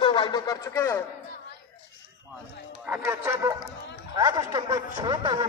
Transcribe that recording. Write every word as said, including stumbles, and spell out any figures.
दो वाइडें कर चुके हैं। काफी अच्छा वो ऑफ स्टंप को छोड़ता हुआ।